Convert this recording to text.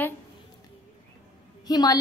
Himalaya.